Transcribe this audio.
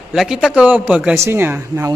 Lah kita ke bagasinya. Nah,